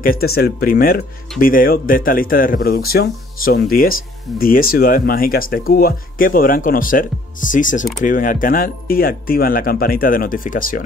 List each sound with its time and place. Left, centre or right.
0.0 s speech: left